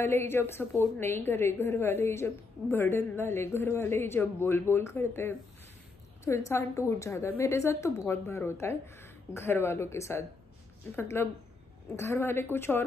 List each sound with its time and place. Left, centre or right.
0.0 s a woman's voice: centre